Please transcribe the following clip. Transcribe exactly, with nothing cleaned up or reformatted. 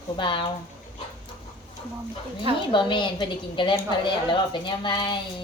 ผู้บ่าว นี่บ่แม่นเพิ่นได้กินกระแลมเขาแล้วแล้วว่าเป็นแนวใหม่